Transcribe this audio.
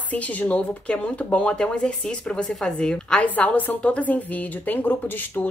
Assiste de novo, porque é muito bom, até um exercício pra você fazer. As aulas são todas em vídeo, tem grupo de estudo.